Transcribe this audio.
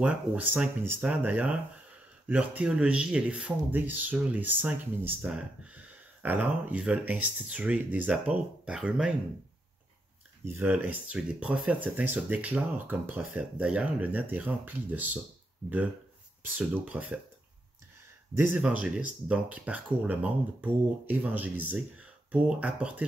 Aux cinq ministères. D'ailleurs, leur théologie, elle est fondée sur les cinq ministères. Alors, ils veulent instituer des apôtres par eux-mêmes. Ils veulent instituer des prophètes. Certains se déclarent comme prophètes. D'ailleurs, le net est rempli de ça, de pseudo-prophètes. Des évangélistes, donc, qui parcourent le monde pour évangéliser, pour apporter